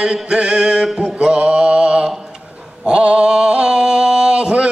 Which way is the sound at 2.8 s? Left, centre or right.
Right.